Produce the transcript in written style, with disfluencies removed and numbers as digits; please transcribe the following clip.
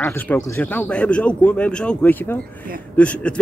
Aangesproken en gezegd, nou, wij hebben ze ook hoor, wij hebben ze ook, weet je wel. Ja. Dus het